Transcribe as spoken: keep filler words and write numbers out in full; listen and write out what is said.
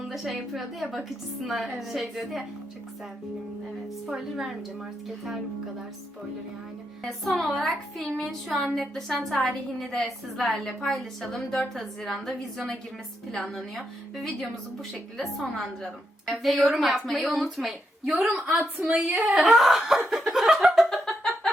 Şey yapıyordu ya, bakıcısına Evet. şey diyordu ya. Çok güzel bir filmdi. Evet. Spoiler vermeyeceğim artık, yeterli bu kadar spoiler yani. Son olarak filmin şu an netleşen tarihini de sizlerle paylaşalım. dört Haziran'da vizyona girmesi planlanıyor ve videomuzu bu şekilde sonlandıralım. Ve yorum atmayı unutmayın. Yorum atmayı.